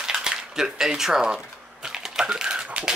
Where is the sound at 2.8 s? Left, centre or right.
Right.